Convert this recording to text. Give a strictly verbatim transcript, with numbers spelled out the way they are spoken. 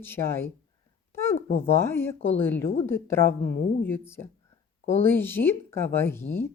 Чай. Так буває, коли люди травмуються, коли жінка вагітна.